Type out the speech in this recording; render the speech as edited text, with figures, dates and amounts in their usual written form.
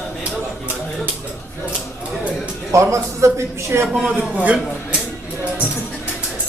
Parmaksız da pek bir şey yapamadık bugün.